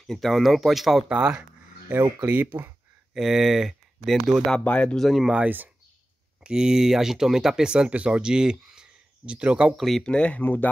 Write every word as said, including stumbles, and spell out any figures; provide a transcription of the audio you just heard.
Então não pode faltar é o clipo é, dentro da baia dos animais. Que a gente também tá pensando, pessoal, de, de trocar o clipe, né? Mudar.